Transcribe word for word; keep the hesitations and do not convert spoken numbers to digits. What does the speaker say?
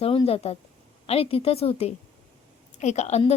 जळून जातात आणि तिथंच होते एका अंध.